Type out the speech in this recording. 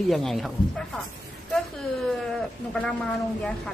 ยังไงครับ ใช่ค่ะ ก็คือหนูกำลังมาโรงเรียนค่ะ